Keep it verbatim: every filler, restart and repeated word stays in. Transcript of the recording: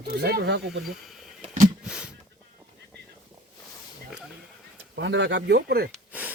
લાઈટો રાખવું પડશે. પાંદડા કાપજો પડે.